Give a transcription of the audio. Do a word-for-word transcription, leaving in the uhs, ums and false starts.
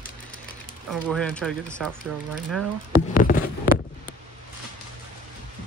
I'm gonna go ahead and try to get this out for y'all right now.